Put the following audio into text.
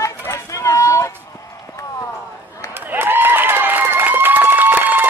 That's in there, Jordan.